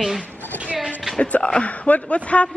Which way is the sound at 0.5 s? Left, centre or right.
Left.